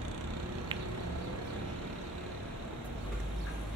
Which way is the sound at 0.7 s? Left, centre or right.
Centre.